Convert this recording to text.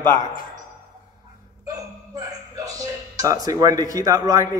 Back. That's it, Wendy. Keep that right knee.